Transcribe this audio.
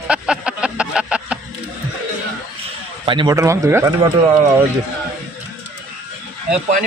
पाणी बॉटल मागतोय का? पाणी बॉटल आवाज दे. पाणी.